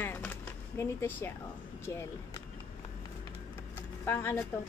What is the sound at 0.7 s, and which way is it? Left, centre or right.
A woman's voice, centre.